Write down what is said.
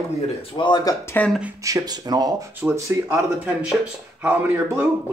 It is. Well, I've got 10 chips in all, so let's see out of the 10 chips, how many are blue?